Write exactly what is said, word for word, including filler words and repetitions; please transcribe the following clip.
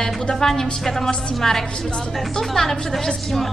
Budowaniem świadomości marek wśród studentów, no ale przede wszystkim.